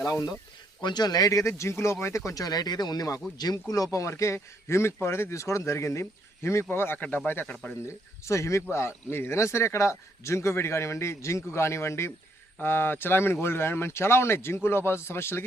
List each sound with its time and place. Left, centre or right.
0.0 s speech: left
0.8 s speech: left
2.4 s speech: left
3.9 s a man's voice: left
7.5 s speech: centre
8.3 s a man's voice: left